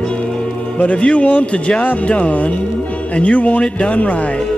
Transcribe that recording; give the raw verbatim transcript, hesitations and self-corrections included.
But if you want the job done, and you want it done right,